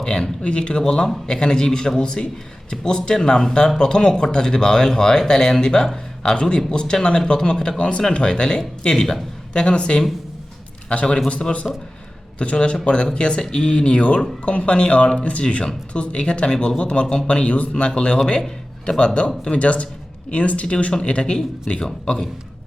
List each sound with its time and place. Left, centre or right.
0.0 s a man's voice: left
7.8 s speech: left
11.6 s a man's voice: centre
12.4 s speech: left